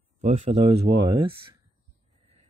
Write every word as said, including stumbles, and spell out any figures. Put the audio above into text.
Both of those wires.